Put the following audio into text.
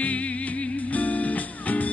(no speech)